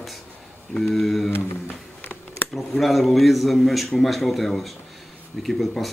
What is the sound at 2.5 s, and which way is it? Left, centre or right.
Speech, centre.